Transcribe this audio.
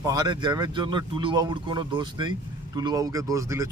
পাহাড়ের জ্যামের জন্য টুলুবাবুর কোনো দোষ নেই, টুলুবাবুকে দোষ দিলে